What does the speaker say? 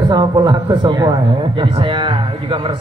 Sama pelaku semua ya. Jadi saya juga merasa.